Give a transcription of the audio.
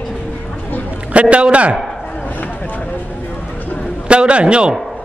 ហើយទៅដែរ ទៅដែរញោម។